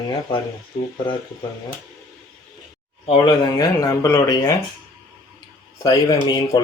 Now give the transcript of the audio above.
பாருங்கள், சூப்பராக இருக்குது பாருங்கள். அவ்வளோதாங்க, நம்மளுடைய சைவ மீன் குழம்பு.